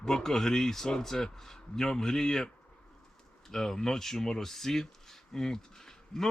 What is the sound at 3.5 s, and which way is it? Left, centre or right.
Speech, centre.